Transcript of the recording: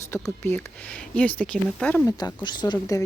Копійок. І ось такими перами також 49.